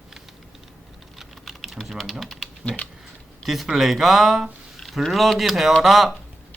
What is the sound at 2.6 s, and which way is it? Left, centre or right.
Speech, centre.